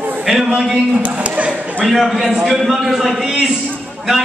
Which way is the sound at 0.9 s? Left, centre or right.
Right.